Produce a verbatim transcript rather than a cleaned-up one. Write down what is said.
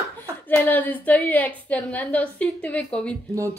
Se los estoy externando. Sí tuve COVID. No.